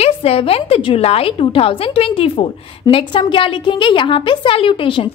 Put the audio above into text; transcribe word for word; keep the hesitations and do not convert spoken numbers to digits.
Seventh July two thousand twenty four. Next हम क्या लिखेंगे यहाँ पे? सैल्यूटेशन।